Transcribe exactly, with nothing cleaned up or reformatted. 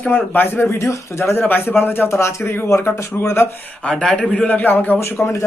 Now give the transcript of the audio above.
আমার বাইসেপের ভিডিও। তো যারা যারা বাইসেপ বানাতে চাও, তারা আজকে থেকে ওয়ার্কআউটটা শুরু করে দাও। আর ডায়েটের ভিডিও লাগলে আমাকে অবশ্যই কমেন্টে।